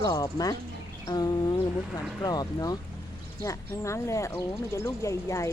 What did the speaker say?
รอบไหมเออละมุดหวานกรอบเนาะ เนี่ยทั้งนั้นเลยโอ้มีแต่ลูกใหญ่ๆ